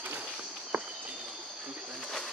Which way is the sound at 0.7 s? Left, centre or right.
Right.